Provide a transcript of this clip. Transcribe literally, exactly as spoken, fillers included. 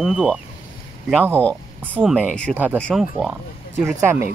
工作，然后赴美是他的生活，就是在美。